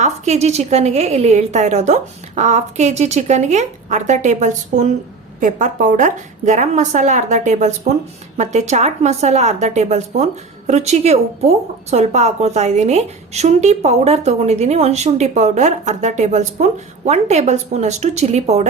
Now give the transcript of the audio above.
Half KG ಚಿಕನ್ಗೆ ಇಲ್ಲಿ ಹೇಳ್ತಾ ಇರೋದು. ಹಾಫ್ ಕೆಜಿ ಚಿಕನ್ಗೆ ಅರ್ಧ table spoon pepper powder, garam masala ಅರ್ಧ ಟೇಬಲ್ ಸ್ಪೂನ್ ಮತ್ತು ಚಾಟ್ ಮಸಾಲ ಅರ್ಧ ಟೇಬಲ್ ಸ್ಪೂನ್, ರುಚಿಗೆ ಉಪ್ಪು ಸ್ವಲ್ಪ ಹಾಕೋತಾ ಇದ್ದೀನಿ. ಶುಂಠಿ ಪೌಡರ್ ತೊಗೊಂಡಿದ್ದೀನಿ, ಒಂದು ಶುಂಠಿ ಪೌಡರ್ ಅರ್ಧ table spoon, 1 table spoon ಅಷ್ಟು ಚಿಲ್ಲಿ ಪೌಡರ್.